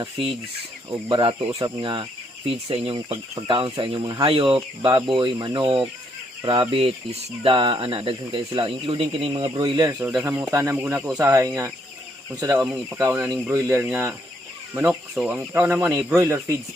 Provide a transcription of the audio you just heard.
Feeds og barato usab nga feeds sa inyong pagkaon sa inyong mga hayop, baboy, manok, rabbit, isda, ana, daghan kay sila, including kini mga broiler. So daghan mga tanam ko nako usahay nga unsa daw among ipakaon aning broiler nga manok. So ang pakaon namo ni broiler feeds.